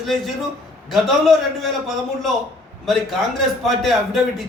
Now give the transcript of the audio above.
వేసారు. గతంలో 2013లో మరి కాంగ్రెస్ పార్టీ అఫిడవిట్.